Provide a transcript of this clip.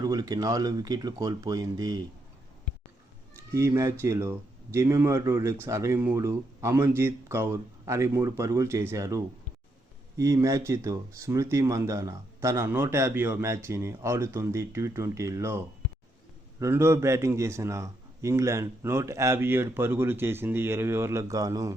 పరుగులకి 4 వికెట్లు కోల్పోయింది. ఈ మ్యాచ్లో జెమిమా రోడ్రిగ్స్ 63, అమన్జీత్ కౌర్ 63 పరుగులు చేశారు. ఈ మ్యాచ్తో స్మృతి మంధాన తన 150వ మ్యాచ్ని ఆడుతుంది టీ20లో. రెండో బ్యాటింగ్ చేసిన ఇంగ్లాండ్ 157 పరుగులు చేసింది 20 ఓవర్లకు గాను.